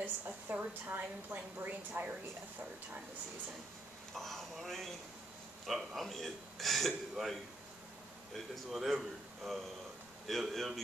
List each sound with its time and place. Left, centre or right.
0.0 s a woman's voice: right
4.1 s a man's voice: centre
8.7 s a man's voice: centre